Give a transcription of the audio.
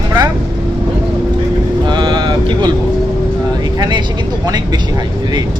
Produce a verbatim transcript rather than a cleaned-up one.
আমরা কি বলবো, এখানে এসে কিন্তু অনেক বেশি হাই রেট।